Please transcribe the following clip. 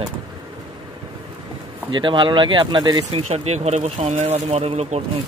যেটা ভালো লাগে আপনাদের স্ক্রিনশট দিয়ে ঘরে বসে অনলাইনের মাধ্যমে অর্ডারগুলো।